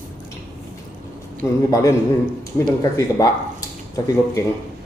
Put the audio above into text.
มีบาเล่นมีทั้งแท็กซี่กระบะแท็กซี่รถเก๋ง